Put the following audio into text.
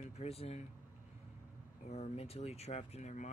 In prison or mentally trapped in their mind.